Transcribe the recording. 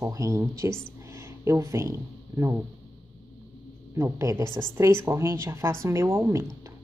Correntes, eu venho no pé dessas três correntes, já faço o meu aumento.